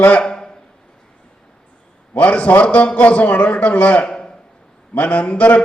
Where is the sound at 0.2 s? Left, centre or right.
Centre.